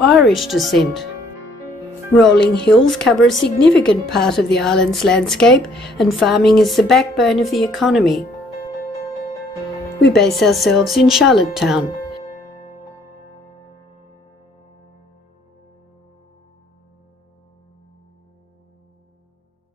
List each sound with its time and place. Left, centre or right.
0.1 s a woman's voice: centre
2.1 s a woman's voice: centre
2.4 s speech: left
2.7 s a woman's voice: centre
9.9 s speech: left
10.2 s speech: centre